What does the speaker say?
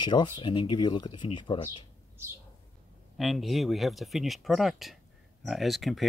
It off and then give you a look at the finished product. And here we have the finished product as compared.